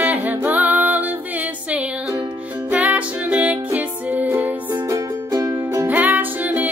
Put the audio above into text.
Have all of this and passionate kisses, passionate.